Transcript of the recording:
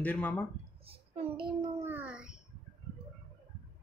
उंदीर मामा. उंदीर मामा.